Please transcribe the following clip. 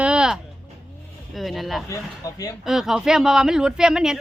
อ เออ นั่นล่ะ เข้าเฟรม เออ เข้าเฟรม เพราะว่ามันหลุดเฟรม มันเห็น